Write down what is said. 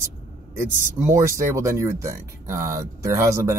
It's more stable than you would think. There hasn't been